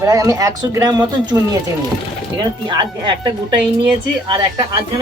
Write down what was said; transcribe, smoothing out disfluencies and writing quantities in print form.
প্রায় আমি 100 গ্রাম মতন চুন নিয়েছি আমি। এখানে একটা গোটাই নিয়েছি আর একটা আধখানা।